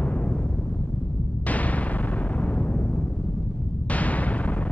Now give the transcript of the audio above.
(no speech)